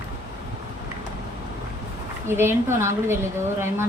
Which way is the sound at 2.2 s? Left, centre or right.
Centre.